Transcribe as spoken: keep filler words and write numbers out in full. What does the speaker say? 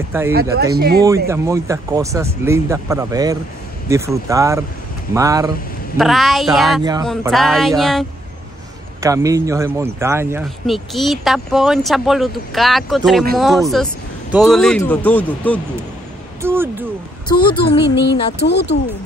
Esta ilha tem muitas, muitas coisas lindas para ver, disfrutar, mar, praia, montanha, montanha, praia, caminhos de montanha. Nikita, Poncha, Bolo do Caco, Tudo, Tremoços. Tudo, tudo lindo, tudo, tudo. Tudo, tudo, menina, tudo.